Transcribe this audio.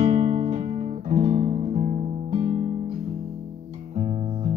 (no speech)